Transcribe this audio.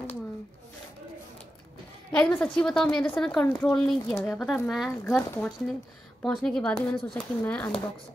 Guys मैं सच्ची बताऊँ, मेरे से ना कंट्रोल नहीं किया गया, पता है। मैं घर पहुँचने के बाद ही मैंने सोचा कि मैं अनबॉक्स।